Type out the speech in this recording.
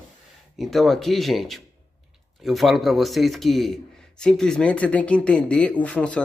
Então aqui, gente, eu falo para vocês que simplesmente você tem que entender o funcionamento.